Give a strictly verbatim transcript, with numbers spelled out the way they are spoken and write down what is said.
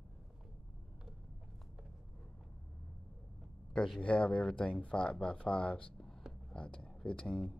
Because you have everything five by fives. five, ten, fifteen.